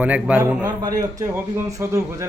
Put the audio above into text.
অনেকবার। আমার বাড়ি হচ্ছে হবিগঞ্জ সদর উপজেলা।